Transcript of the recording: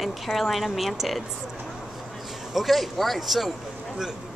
And Carolina mantids. Okay, all right, so the